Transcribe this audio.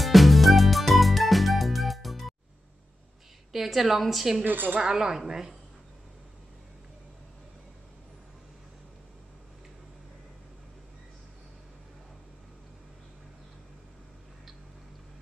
เดี๋ยวจะลองชิมดูก่อนว่าอร่อยไหม